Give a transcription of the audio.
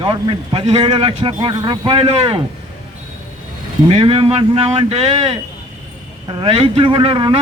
Government 17 లక్షల కోట్ల రూపాయలు. మేమేమంటున్నామంటే రైతులు కూడా రుణం.